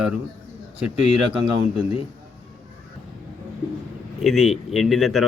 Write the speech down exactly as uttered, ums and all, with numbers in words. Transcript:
చెట్టు ఈ రకంగా ఉంటుంది. ఇది ఎండిన తర్వాత.